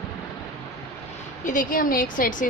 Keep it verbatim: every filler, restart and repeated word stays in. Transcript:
ये देखिए हमने एक साइड से।